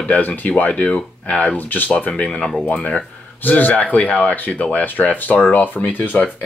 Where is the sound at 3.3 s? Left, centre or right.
Left.